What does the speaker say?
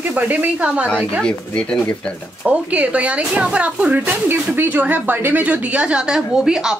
के बर्थडे में ही काम आता है क्या? Gift, return gift item. Okay, तो यानी कि यहाँ पर आपको रिटर्न गिफ्ट भी जो है बर्थडे में जो दिया जाता है वो भी।